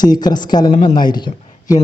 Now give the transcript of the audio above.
ശീഘ്രസ്ഖലനം എന്നായിരിക്കും.